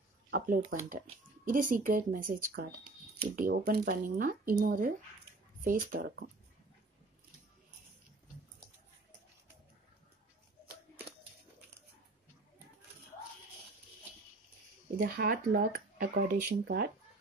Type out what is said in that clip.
Upload பண்ணுறேன். இது secret message card. இப்படி ஓப்பன் பண்ணிங்கன்னா இன்னொரு ஃபேஸ் திறக்கும். இது ஹார்ட் லாக் அக்காடேஷன் கார்டு.